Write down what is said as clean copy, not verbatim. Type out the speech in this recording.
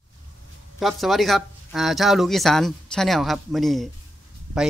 ครับ สวัสดีครับ ชาวลูกอีสานแชนแนลครับ มื้อนี้ไป